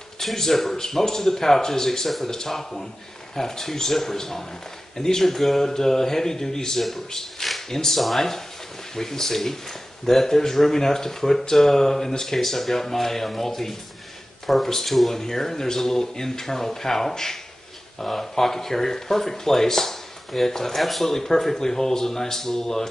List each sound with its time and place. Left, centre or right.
0.2 s speech: centre